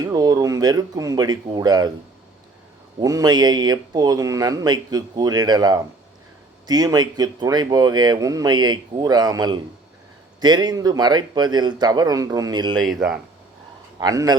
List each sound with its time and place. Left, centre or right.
0.0 s speech: centre
3.0 s speech: centre
12.8 s speech: centre
14.0 s speech: centre